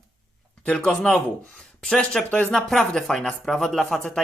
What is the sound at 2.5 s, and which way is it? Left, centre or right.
A man's voice, centre.